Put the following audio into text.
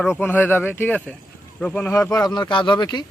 রোপণ হয়ে যাবে, ঠিক আছে। রোপণ হওয়ার পর আপনার কাজ হবে কি,